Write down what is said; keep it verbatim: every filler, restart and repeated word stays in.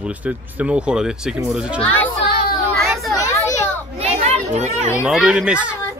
Сте, сте много хора, де? Всеки му е различен. Роналдо или Меси?